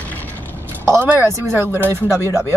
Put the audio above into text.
All of my recipes are literally from WW.